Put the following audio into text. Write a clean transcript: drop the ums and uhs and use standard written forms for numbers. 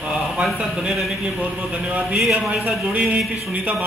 हमारे साथ बने रहने के लिए बहुत बहुत धन्यवाद। ये हमारे साथ जुड़ी हुई थी सुनीता।